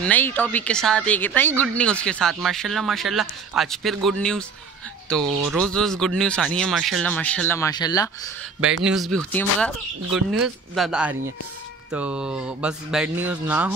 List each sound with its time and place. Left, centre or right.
0.0 s a woman's voice: centre
8.8 s a woman's voice: centre